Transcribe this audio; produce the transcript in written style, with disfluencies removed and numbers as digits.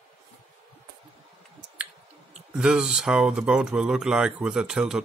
This is how the boat will look like with a tilted